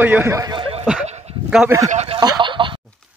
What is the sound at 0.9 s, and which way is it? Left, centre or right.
Speech, centre.